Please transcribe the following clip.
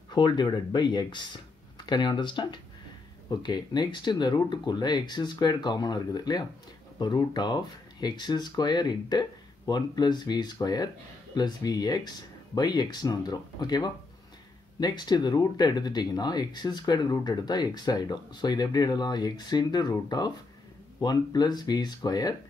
Whole divided by x. Can you understand? Okay, next இந்த ரூட்டுக்குள்ளே X square காமனாக இருக்குது இல்லையா? அப்போ root of x square into one plus v square plus vx by எக்ஸ்னு வந்துடும். ஓகேவா? நெக்ஸ்ட் இது ரூட்டை எடுத்துட்டிங்கன்னா X square root எடுத்தால் எக்ஸ் ஆகிடும். ஸோ இது எப்படி எழுதலாம்? X into root of one plus v square.